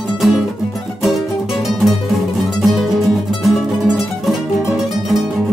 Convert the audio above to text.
(no speech)